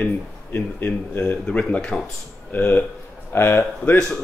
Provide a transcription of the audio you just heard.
In the written accounts. There is